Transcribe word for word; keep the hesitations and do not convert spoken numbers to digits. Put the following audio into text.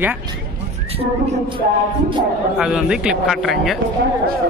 அது வந்து கிளிப் காட்டுறாங்க.